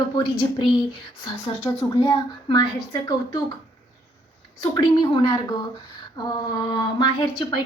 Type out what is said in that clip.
पोरी झिपरी, सासरच्या चुगल्या, माहेरचं कौतुक, सुकडी मी होणार ग, माहेरची.